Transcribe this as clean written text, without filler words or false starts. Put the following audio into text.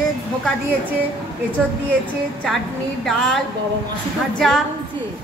ধোকা দিয়েছে, এঁচোড় দিয়েছে, চাটনি, ডাল, ভাজা।